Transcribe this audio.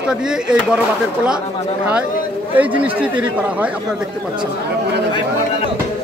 দিয়ে এই বড় বাপের পোলা খায়, এই জিনিসটি তৈরি করা হয়, আপনারা দেখতে পাচ্ছেন।